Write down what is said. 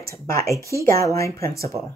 By a key guideline principle.